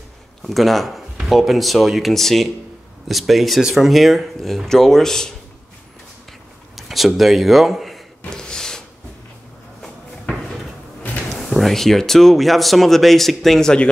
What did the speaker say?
I'm gonna open so you can see the spaces from here, the drawers. So there you go. Right here too, we have some of the basic things that you're